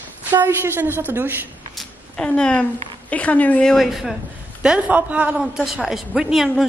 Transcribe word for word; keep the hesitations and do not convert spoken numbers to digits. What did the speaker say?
Fluisjes en er zat de douche. En uh, ik ga nu heel even Denver ophalen, want Tessa is Whitney aan het doen.